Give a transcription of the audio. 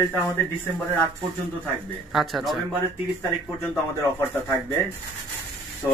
এটা আমাদের ডিসেম্বরের আগ পর্যন্ত থাকবে। আচ্ছা আচ্ছা। নভেম্বরের 30 তারিখ পর্যন্ত আমাদের অফারটা থাকবে। তো।